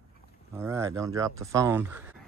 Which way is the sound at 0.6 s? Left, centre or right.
Centre.